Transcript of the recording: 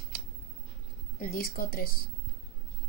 El disco 3.